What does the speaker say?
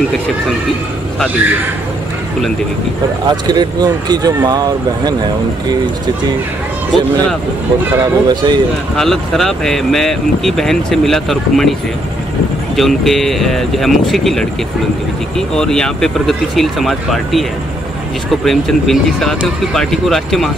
कश्यप से उनकी शादी हुई है फूलन देवी की। और आज के डेट में उनकी जो माँ और बहन है उनकी स्थिति बहुत खराब है, वैसे ही है, हालत ख़राब है। मैं उनकी बहन से मिला था, रुक्मणी से, जो उनके जो है मौसी की लड़की फूलन देवी जी की। और यहाँ पे प्रगतिशील समाज पार्टी है जिसको प्रेमचंद बिंजी चलाते हैं, उसकी पार्टी को राष्ट्रीय।